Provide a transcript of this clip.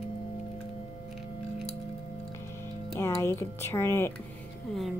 Yeah, you could turn it and